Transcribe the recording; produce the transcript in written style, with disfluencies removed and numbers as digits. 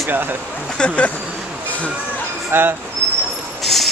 Egal.